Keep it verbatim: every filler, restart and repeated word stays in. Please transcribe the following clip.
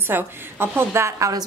So I'll pull that out as